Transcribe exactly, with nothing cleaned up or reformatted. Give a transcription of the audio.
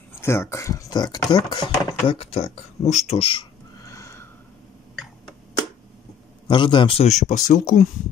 Так, так, так, так, так. Ну что ж. Ожидаем следующую посылку.